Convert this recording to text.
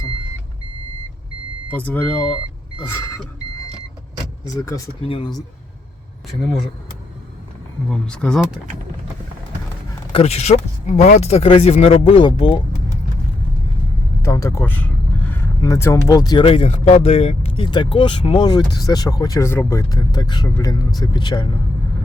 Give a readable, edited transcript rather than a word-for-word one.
Позволяла заказ отменен. Чи не можу вам сказати. Коротше, щоб багато так разів не робило, бо там також на цьому болті рейтинг падає і також можуть все, що хочеш, зробити. Так що, блін, це печально.